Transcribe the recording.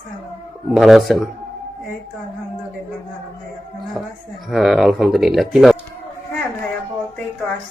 ভালো আছেন? এই তো আলহামদুলিল্লাহ ভালো ভাই, আপনি ভালো আছেন? হ্যাঁ আলহামদুলিল্লাহ। কি নাম? হ্যাঁ ভাইয়া, বলতেই তো।